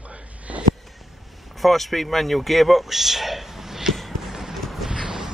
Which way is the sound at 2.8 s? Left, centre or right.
Centre.